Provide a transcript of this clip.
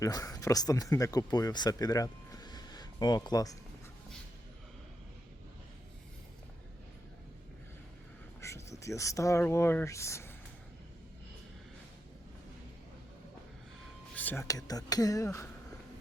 Просто не купую все підряд. О, клас. Що тут є? Star Wars. Всяке таке.